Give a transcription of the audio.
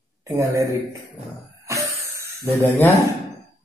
Dengan lirik. Bedanya?